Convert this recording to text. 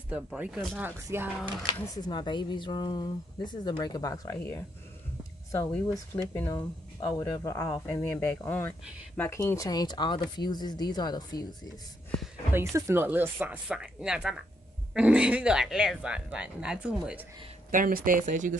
The breaker box, y'all. This is my baby's room. This is the breaker box right here. So we was flipping them or whatever off and then back on. My king changed all the fuses. These are the fuses. So your sister know a little something, something. You know what I'm talking about? You know a little something, something. Not too much. Thermostat so that you can